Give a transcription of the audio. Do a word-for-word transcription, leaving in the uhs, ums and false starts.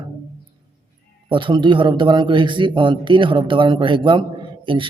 প্রথম দুই হরফ দিয়ে বানান করে শিখছি, অন তিন হরফ দিয়ে বানান করে শিখবাম।